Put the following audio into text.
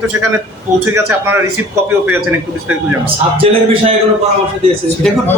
সেখানে পৌঁছে গেছে, আপনারা রিসিপ্ট কপিও পেয়েছেন, একটু বিস্তারিত জানান। সাব জেলের বিষয়ে কোনো পরামর্শ দিয়েছে? দেখুন।